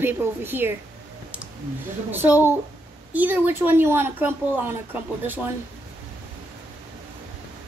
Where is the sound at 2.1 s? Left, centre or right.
Centre.